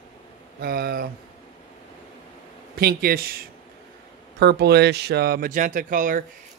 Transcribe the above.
Pinkish, purplish, magenta color.